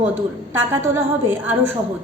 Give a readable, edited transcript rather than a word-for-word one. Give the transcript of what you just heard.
বদল, টাকা তোলা হবে আরও সহজ।